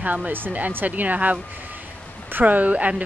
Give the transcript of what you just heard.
Helmets and said, you know, how pro and